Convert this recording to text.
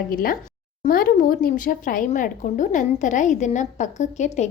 ಸುಮಾರು 3 ನಿಮಿಷ ಫ್ರೈ ಮಾಡಿಕೊಂಡು ನಂತರ ಇದನ್ನು ಪಕ್ಕಕ್ಕೆ.